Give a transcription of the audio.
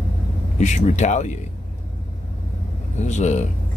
You should retaliate. This is a